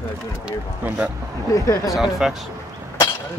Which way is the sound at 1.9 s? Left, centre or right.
Centre.